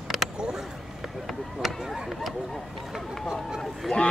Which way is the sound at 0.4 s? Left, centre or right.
Right.